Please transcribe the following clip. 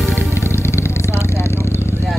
Sa fè nou.